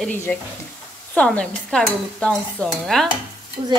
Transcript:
Eriyecek. Soğanlarımız kavrulduktan sonra.